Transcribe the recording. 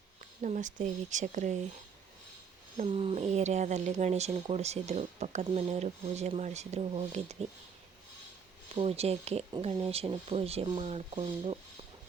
ನಮಸ್ತೆ ವೀಕ್ಷಕರೇ, ನಮ್ಮ ಏರಿಯಾದಲ್ಲಿ ಗಣೇಶನ ಕೂಡಿಸಿದ್ರು, ಪಕ್ಕದ ಮನೆಯವರು ಪೂಜೆ ಮಾಡಿಸಿದ್ರು, ಹೋಗಿದ್ವಿ ಪೂಜೆಗೆ. ಗಣೇಶನ ಪೂಜೆ ಮಾಡಿಕೊಂಡು.